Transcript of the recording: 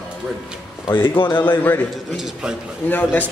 Already. Oh yeah, he going to LA ready. Just play. You know, that's.